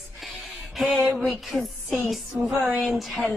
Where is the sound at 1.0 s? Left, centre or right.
Right.